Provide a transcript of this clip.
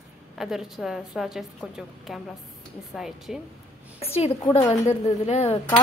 அதோட ஸ்வாட்சஸ் கொஞ்சம் camera miss ஆயிடுச்சு. நெக்ஸ்ட் இது கூட வந்திருந்ததில்.